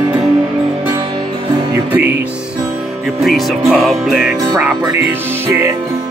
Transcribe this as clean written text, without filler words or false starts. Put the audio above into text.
You piece of public property shit.